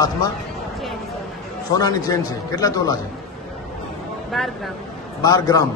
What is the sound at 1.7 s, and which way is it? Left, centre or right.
A man's voice, centre.